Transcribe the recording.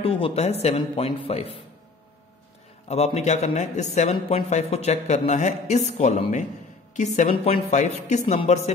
2 होता है 7.5। अब आपने क्या करना है, इस 7.5 को चेक करना है इस कॉलम में कि 7.5 किस नंबर से।